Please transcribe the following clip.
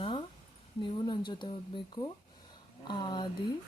ನೀವು ನನ್ನ ಜೊತೆ ಓದಬೇಕು. ಆದಿ.